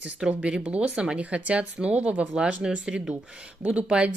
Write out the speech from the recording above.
Strawberry Blossom, они хотят снова во влажную среду. Буду по